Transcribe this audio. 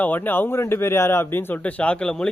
உடனே அவங்க ரெண்டு பேர் யாரு அப்படின்னு சொல்லிட்டு ஷாக்கில்.